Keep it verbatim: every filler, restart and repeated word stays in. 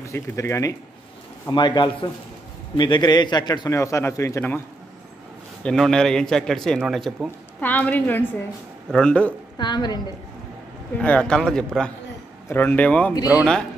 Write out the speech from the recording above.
ఇద్దరు కానీ అమ్మాయి గర్ల్స్, మీ దగ్గర ఏ చాక్లెట్స్ ఉన్నాయో ఒకసారి నాకు చూపించండి అమ్మా. ఎన్ని ఉన్నాయో, ఏం చాక్లెట్స్ ఎన్ని ఉన్నాయి చెప్పు. టామరిండ్ రెండు సార్. రెండు టామరిండ్. కలర్ చెప్పురా. రెండేమో బ్రౌనా?